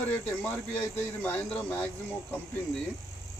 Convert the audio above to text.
Rate MRP అయితే ఇది Mahindra మ్యాక్సిమో company.